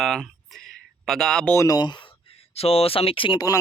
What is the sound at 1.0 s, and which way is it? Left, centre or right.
Speech, centre.